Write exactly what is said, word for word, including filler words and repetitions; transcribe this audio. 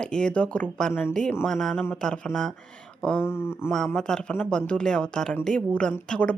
ఏదో ఒక రూపానండి మా నానమ్మ తరఫున, మా అమ్మ తరఫున బంధువులే అవుతారండి. ఊరంతా కూడా.